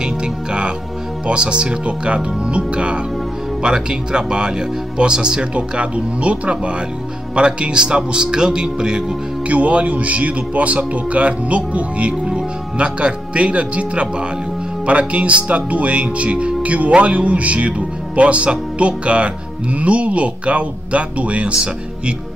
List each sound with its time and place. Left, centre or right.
0.0 s music: right
1.2 s speech: right
5.5 s speech: right
9.5 s speech: right
12.3 s speech: right